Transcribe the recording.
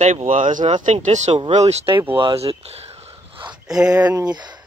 Stabilize, and I think this will really stabilize it. And